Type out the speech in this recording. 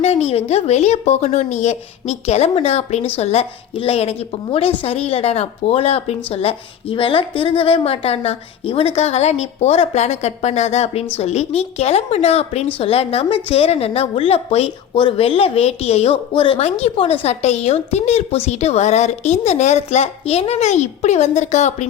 நீ எங்க வெளியே போகணும், நீ கிளம்புனா அப்படின்னு சொல்ல, இல்லை எனக்கு இப்போ மூடே சரியில்லடா நான் போகல அப்படின்னு சொல்ல, இவெல்லாம் திருந்தவே மாட்டான்னா, இவனுக்காகலாம் நீ போகிற பிளானை கட் பண்ணாத அப்படின்னு சொல்லி நீ கிளம்புனா அப்படின்னு சொல்ல, நம்ம சேரன் அண்ணா உள்ள போய் ஒரு வெள்ளை வேட்டியையும் ஒரு மங்கி போன சட்டையையும் திண்ணீர் பூசிக்கிட்டு வராரு. இந்த நேரத்தில் என்னன்னா இப்படி வந்திருக்கா அப்படின்னு.